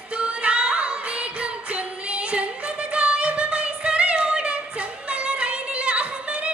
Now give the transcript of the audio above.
വേഗം ചൊന്നേ. ചെന്നത് ഗായിബ് മൈസറയോട് ചെമ്മല റൈനിലെ അഹ്മറിനോട്.